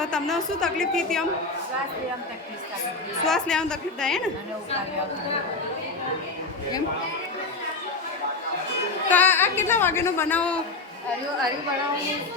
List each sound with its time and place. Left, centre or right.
0.0 s a woman's voice: centre
3.2 s a woman's voice: centre
9.0 s a woman's voice: centre